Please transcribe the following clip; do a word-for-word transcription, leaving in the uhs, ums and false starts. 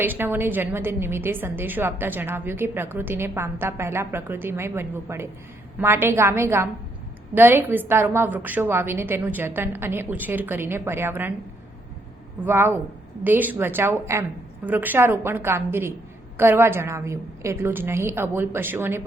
વૈષ્ણવોને જન્મદિન નિમિત્તે સંદેશો આપતા જણાવ્યું કે પ્રકૃતિને પામતા પહેલા પ્રકૃતિમય બનવું પડે, માટે ગામે ગામ દરેક વિસ્તારોમાં વૃક્ષો વાવીને તેનું જતન અને ઉછેર કરીને પર્યાવરણ વાવો દેશ બચાવો એમ વૃક્ષારોપણ કામગીરી કરવા જણાવ્યું. એટલું જ નહીં, અબોલ પશુઓને.